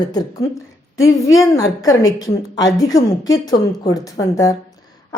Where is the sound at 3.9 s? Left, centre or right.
Centre.